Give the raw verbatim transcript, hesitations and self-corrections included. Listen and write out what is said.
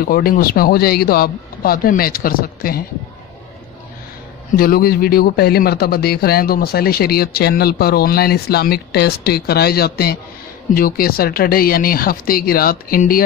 Recording उसमें हो जाएगी, तो आप बाद में मैच कर सकते हैं। जो लोग इस वीडियो को पहली मर्तबा देख रहे हैं तो मसाइल शरीयत चैनल पर online Islamic test कराए जाते हैं, जो कि सैटरडे यानी हफ्ते की रात इंडिया।